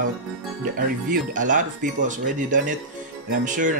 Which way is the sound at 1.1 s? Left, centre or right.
Centre.